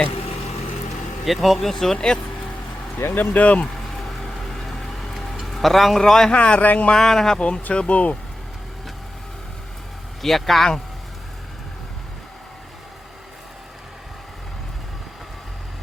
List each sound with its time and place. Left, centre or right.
1.2 s speech: centre
3.0 s speech: left
3.3 s speech: left
4.3 s a sound: centre
6.0 s speech: centre
6.3 s speech: left
6.6 s speech: left
6.9 s speech: centre
7.7 s speech: left
10.2 s speech: centre